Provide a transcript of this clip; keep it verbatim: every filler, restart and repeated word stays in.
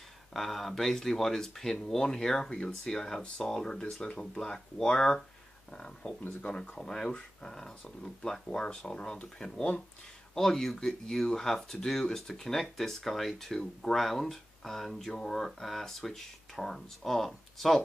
Uh, basically what is pin one here, where you'll see I have soldered this little black wire. I'm hoping this is gonna come out. Uh, so the little black wire soldered onto pin one. All you, you have to do is to connect this guy to ground and your uh, switch turns on. So